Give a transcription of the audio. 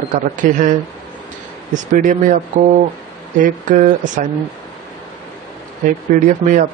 कर रखे हैं। इस पीडीएफ में आपको एक पीडीएफ में।